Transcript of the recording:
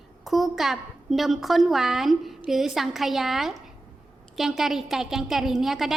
คู่กับนมข้นหวาน หรือสังขยา แกงกะหรี่ไก่แกงกะหรี่เนื้อก็ได้